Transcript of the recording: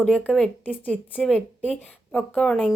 മുറിയൊക്കെ വെട്ടി സ്റ്റിച്ച് വെട്ടി ഒക്കെ ഉണങ്ങി.